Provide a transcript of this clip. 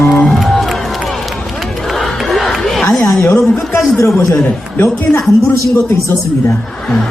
아니, 여러분 끝까지 들어보셔야 돼요. 몇 개는 안 부르신 것도 있었습니다. 네.